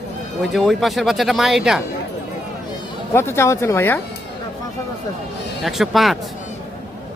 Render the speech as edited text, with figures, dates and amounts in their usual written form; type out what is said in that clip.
ওই যে ওই পাশের বাচ্চাটা মা, এটা কত চা হচ্ছিল ভাইয়া? 105।